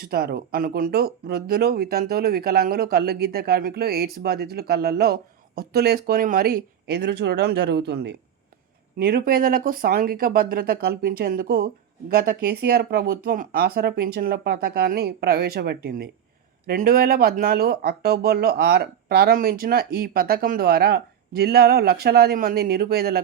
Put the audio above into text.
అనుకుంటూ వృద్ధులు, వితంతువులు, వికలాంగులు, కల్లుగీత కార్మికులు, ఎయిడ్స్ బాధితులు కళ్ళల్లో ఒత్తులేసుకొని మరీ ఎదురు చూడడం జరుగుతుంది. నిరుపేదలకు సాంఘిక భద్రత కల్పించేందుకు గత కేసీఆర్ ప్రభుత్వం ఆసరా పింఛన్ల పథకాన్ని ప్రవేశపెట్టింది. 2014 అక్టోబర్లో ప్రారంభించిన ఈ పథకం ద్వారా జిల్లాలో లక్షలాది మంది నిరుపేదలకు.